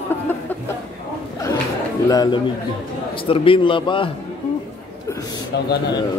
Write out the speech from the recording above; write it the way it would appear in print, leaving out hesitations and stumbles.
Nilalamig. Mr. Bean, laba.